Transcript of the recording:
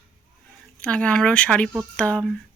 আগে আমরাও শাড়ি পরতাম।